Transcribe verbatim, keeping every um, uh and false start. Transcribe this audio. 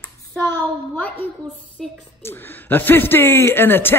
So what equals sixty? A fifty and a ten.